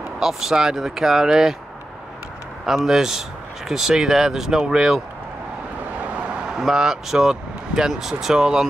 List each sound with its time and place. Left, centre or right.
0.2 s speech: centre
2.6 s speech: centre
6.1 s speech: right